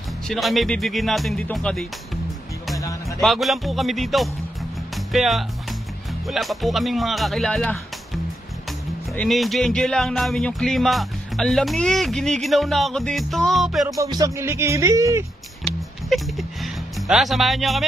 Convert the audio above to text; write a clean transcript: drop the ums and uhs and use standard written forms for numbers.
Sino kami bibigyan natin ditong kadate? Hindi ko kailangan ng kadate. Bago lang po kami dito. Kaya wala pa po kaming mga kakilala. Ini-enjoy-enjoy lang namin yung klima. Ang lamig! Giniginaw na ako dito. Pero pawis ang kilikili. Tara, samahan niyo kami.